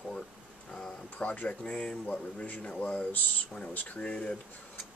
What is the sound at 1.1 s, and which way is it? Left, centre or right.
Speech, left.